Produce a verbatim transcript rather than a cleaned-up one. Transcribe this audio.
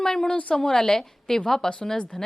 Mind म्हणून समोर आलंय तेव्हापासूनच.